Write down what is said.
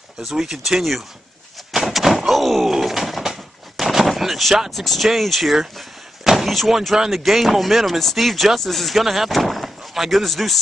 As we continue. Oh! And the shots exchange here. Each one trying to gain momentum, and Steve Justyce is going to have to, oh my goodness, do